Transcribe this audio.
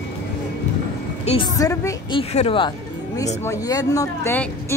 I Srbi i Hrvati. Mi smo jedno te.